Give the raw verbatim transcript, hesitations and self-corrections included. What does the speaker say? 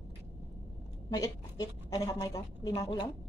May eight, eight and a half Maika. Limang ulam.